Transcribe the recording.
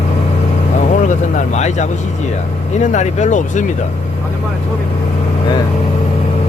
오늘 같은 날 많이 잡으시지. 이런 날이 별로 없습니다. 4년 만에 처음입니다. 예.